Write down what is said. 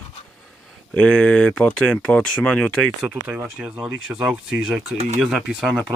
Po otrzymaniu tej, co tutaj właśnie jest na OLX-ie z aukcji, że jest napisane.